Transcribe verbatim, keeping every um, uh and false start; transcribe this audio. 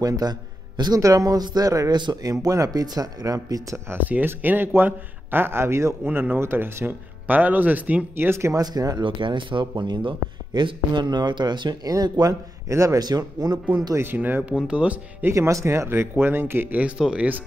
Cuenta. Nos encontramos de regreso en Buena Pizza, Gran Pizza, así es, en el cual ha habido una nueva actualización para los de Steam. Y es que más que nada lo que han estado poniendo es una nueva actualización en el cual es la versión uno punto diecinueve punto dos, y que más que nada recuerden que esto es